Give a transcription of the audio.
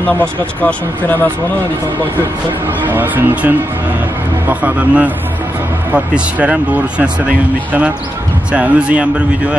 Boshqa chiqarish mumkin emas uni deydiganlar ko'p. Shuning uchun Bahodirni подписчик lar ham to'g'ri tushunsa degan umiddaman. Sen o'zing ham bir video.